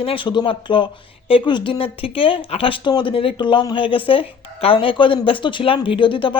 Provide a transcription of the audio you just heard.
দিনের শুধুমাত্র 21 দিনের থেকে 28তম দিনের একটু লং হয়ে গেছে, কারণ এই কয়দিন ব্যস্ত ছিলাম, ভিডিও দিতে।